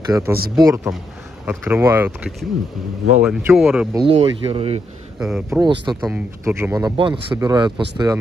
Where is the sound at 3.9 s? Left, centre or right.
Right.